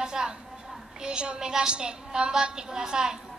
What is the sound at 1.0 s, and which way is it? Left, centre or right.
A woman's voice, right.